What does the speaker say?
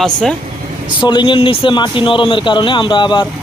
আছে। সোলিংয়ের নিচে মাটি নরমের কারণে আমরা আবার